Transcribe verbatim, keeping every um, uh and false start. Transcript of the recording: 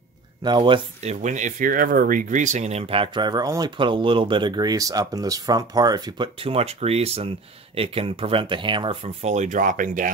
Now, with if when if you're ever re-greasing an impact driver, only put a little bit of grease up in this front part. If you put too much grease, and it can prevent the hammer from fully dropping down.